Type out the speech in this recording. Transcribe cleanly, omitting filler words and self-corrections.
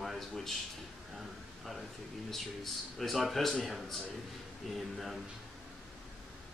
Ways which I don't think the industry's, at least I personally haven't seen in.